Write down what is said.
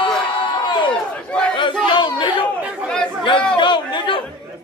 Let's go, nigga. Let's go, nigga.